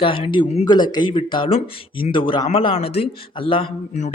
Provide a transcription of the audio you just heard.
வேண்டி உங்களை கைவிட்டாலும் இந்த ஒரு அமலானது அல்லாஹ்வினுடைய.